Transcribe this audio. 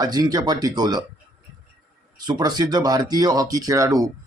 अजिंक्यपद टिकवलं. सुप्रसिद्ध भारतीय हॉकी खेळाडू.